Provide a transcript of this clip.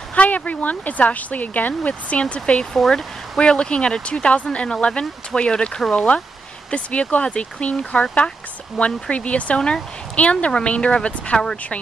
Hi everyone, it's Ashley again with Santa Fe Ford. We are looking at a 2011 Toyota Corolla. This vehicle has a clean Carfax, one previous owner, and the remainder of its powertrain.